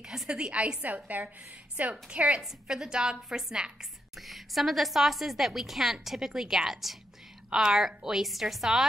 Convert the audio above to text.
Because of the ice out there. So carrots for the dog for snacks. Some of the sauces that we can't typically get are oyster sauce.